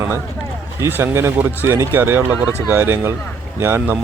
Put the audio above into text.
ഈ ശംഖിനെ കുറിച്ച് എനിക്കറിയാനുള്ള കുറച്ച് കാര്യങ്ങൾ ഞാൻ.